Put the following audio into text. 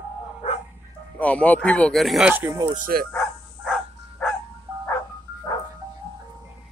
Oh, more people getting ice cream. Oh shit.